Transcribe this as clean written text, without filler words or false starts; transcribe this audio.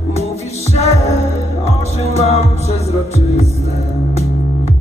Mówisz, że oczy mam przezroczyste.